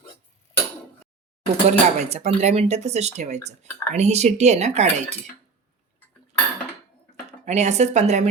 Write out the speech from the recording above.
Cooker लावायचा, 15 मिनटं तसंच ठेवायचं आणि ही शिट्टी आहे ना काढायची आणि असंच 15 मिनिट.